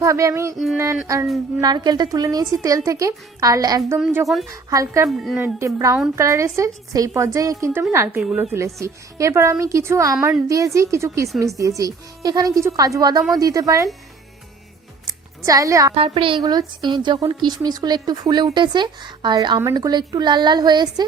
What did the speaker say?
ভাবে আমি নারকেলটা তুলে নিয়েছি তেল থেকে। আর একদম যখন হালকা ব্রাউন কালার এসে সেই পর্যায়ে কিন্তু আমি নারকেলগুলো তুলেছি। এরপর আমি কিছু আমন্ড দিয়েছি, কিছু কিশমিশ দিয়েছি। এখানে কিছু কাজু বাদামও দিতে পারেন চাইলে। তারপরে এগুলো যখন কিশমিশগুলো একটু ফুলে উঠেছে আর আমন্ডগুলো একটু লাল লাল হয়ে এসেছে,